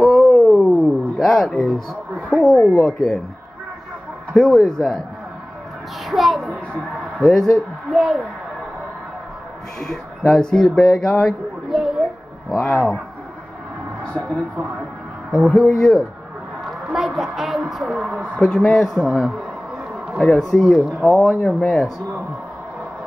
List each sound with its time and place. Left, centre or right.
0.0 s a sound: centre
2.8 s speech: centre
4.3 s speech: centre
6.0 s speech: centre
6.5 s a child's voice: right
7.2 s speech: centre
9.8 s speech: centre
11.7 s a sound: centre
12.6 s speech: centre
14.0 s speech: centre
16.9 s a woman's voice: centre
17.9 s speech: right
18.4 s speech: centre
20.2 s speech: centre